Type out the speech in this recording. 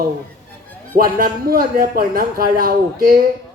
วันนั้นเมื่อเนี่ยไปนั่งคาราโอเกะ